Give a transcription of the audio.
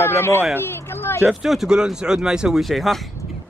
له مويه. شفتوا تقولون سعود ما يسوي شيء، ها؟